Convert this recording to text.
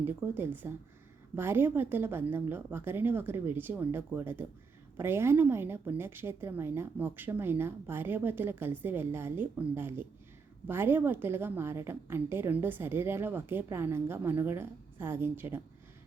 ఎందుకో తెలుసా? భార్యాభర్తల బంధంలో ఒకరిని ఒకరు విడిచి ఉండకూడదు. ప్రయాణమైన, పుణ్యక్షేత్రమైన, మోక్షమైన భార్యాభర్తలు కలిసి వెళ్ళాలి, ఉండాలి. భార్యాభర్తలుగా మారటం అంటే రెండు శరీరాల ఒకే ప్రాణంగా మనుగడ సాగించడం.